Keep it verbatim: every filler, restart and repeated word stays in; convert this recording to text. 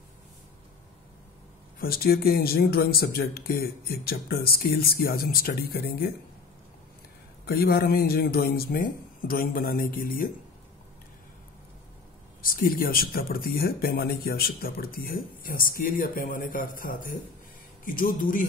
First year के engineering drawing subject के एक चैप्टर स्केल्स की आज हम स्टडी करेंगे। कई बार हमें इंजीनियरिंग ड्राइंग्स में ड्राइंग बनाने के लिए स्केल की आवश्यकता पड़ती है, पैमाने की आवश्यकता पड़ती है। यहाँ स्केल या पैमाने का अर्थात है कि जो दूरी।